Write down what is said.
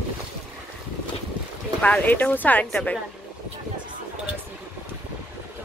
আর এটা হচ্ছে আরেকটা ব্যাগ।